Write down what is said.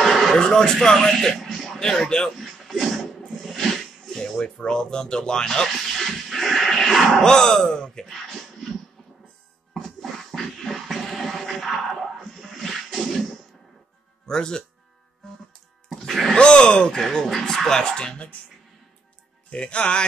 There's an orange star right there. There we go. Okay, wait for all of them to line up. Whoa, okay. Where is it? Oh, okay, a little splash damage. Okay, I